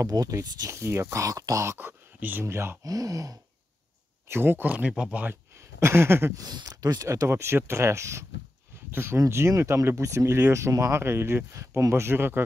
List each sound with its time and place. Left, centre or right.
0.0 s speech: right
1.1 s speech: right
1.8 s speech: right
2.4 s speech: right
2.8 s speech: right
4.3 s speech: right
5.8 s speech: right
6.3 s speech: right